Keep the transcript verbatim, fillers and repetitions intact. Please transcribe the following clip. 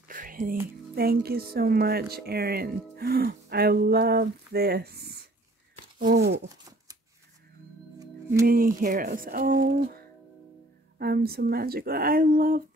Pretty. Thank you so much, Erin. I love this. Oh, mini heroes. Oh, I'm so magical. I love